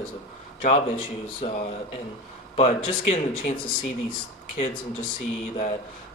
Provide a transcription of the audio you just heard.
Of job issues, but just getting the chance to see these kids and just see that.